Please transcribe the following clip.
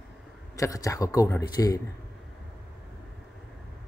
Chắc là chả có câu nào để chê nữa.